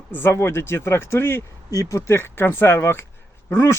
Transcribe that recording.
Заводять ті тракторі і по тих консервах. Руш.